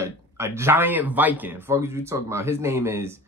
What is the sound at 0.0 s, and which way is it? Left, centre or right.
Speech, centre.